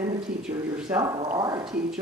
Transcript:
A teacher yourself or are a teacher.